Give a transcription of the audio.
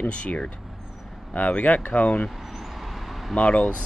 Sheared. We got cone models.